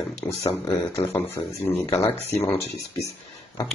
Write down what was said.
telefonów z linii Galaxy. Mam oczywiście spis.